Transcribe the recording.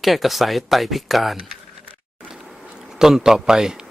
แก้กระษัยไตพิการ ต้นต่อไป